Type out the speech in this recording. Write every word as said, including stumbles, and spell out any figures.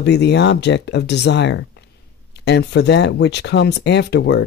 Be the object of desire, and for that which comes afterward.